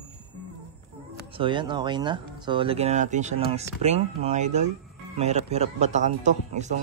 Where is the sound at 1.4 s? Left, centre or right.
Centre.